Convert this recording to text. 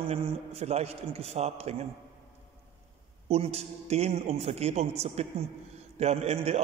Vielleicht in Gefahr bringen. Und den um Vergebung zu bitten, der am Ende